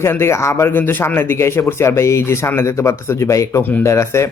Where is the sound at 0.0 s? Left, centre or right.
Left.